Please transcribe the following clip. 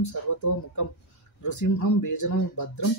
సర్వతోముఖం నృసింహం భీజనం భద్రం.